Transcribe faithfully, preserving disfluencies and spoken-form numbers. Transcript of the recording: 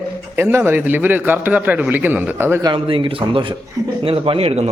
എന്താണെന്നറിയത്തില്ല, ഇവർ കറക്റ്റ് കറക്റ്റായിട്ട് വിളിക്കുന്നുണ്ട്. അത് കാണുമ്പോൾ എനിക്കൊരു സന്തോഷം. ഇങ്ങനത്തെ പണിയെടുക്കുന്നു.